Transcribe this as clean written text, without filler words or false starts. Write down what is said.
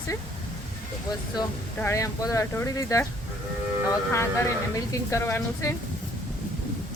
છે. તો બસ જો ઢાળિયામાં પોદળા ઢોળી લીધા, હવે ખાણ કરીને મિલ્કિંગ કરવાનું છે.